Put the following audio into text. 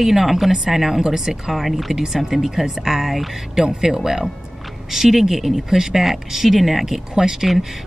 You know, I'm going to sign out and go to sick call. I need to do something because I don't feel well. She didn't get any pushback. She did not get questioned.